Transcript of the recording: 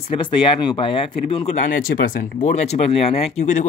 Syllabus तैयार नहीं हो पाया है, फिर भी उनको लाने अच्छे परसेंट, बोर्ड में अच्छे परसेंट ले आने हैं, क्योंकि देखो।